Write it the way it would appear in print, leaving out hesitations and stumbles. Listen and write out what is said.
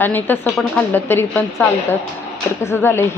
आणि तसं पण खाल्लं तरी पण चालतं. तर कसं झालं.